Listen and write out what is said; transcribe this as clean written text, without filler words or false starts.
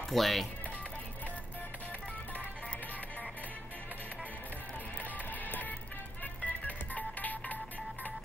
Play.